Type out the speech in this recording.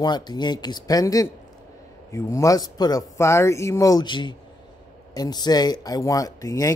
Want the Yankees pendant? You must put a fire emoji and say, I want the Yankees.